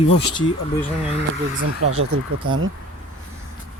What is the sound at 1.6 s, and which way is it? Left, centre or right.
Speech, right.